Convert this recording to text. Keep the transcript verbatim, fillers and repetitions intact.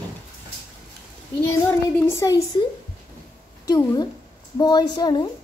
പിന്നെ എന്ന് പറഞ്ഞാൽ ഇതിന് size to boys ആണ്.